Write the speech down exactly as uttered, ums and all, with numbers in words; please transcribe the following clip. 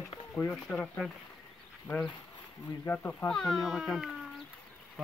Quyosh tarafdan bir uyga farsh ham yo'q ekan.